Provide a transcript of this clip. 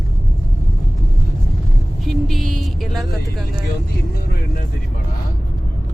ஹிந்தி எல்லாரும் கற்றுக்காங்க. இங்க வந்து இன்னொரு என்ன தெரியுமாடா?